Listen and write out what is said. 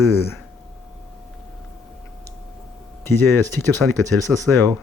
DJI에서 직접 사니까 제일 썼어요.